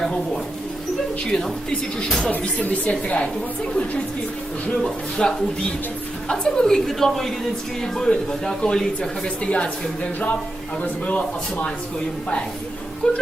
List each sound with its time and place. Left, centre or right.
2.0 s a woman's voice: centre
2.4 s speech: left
4.8 s a woman's voice: centre; by 11.7 s left
13.0 s a woman's voice: centre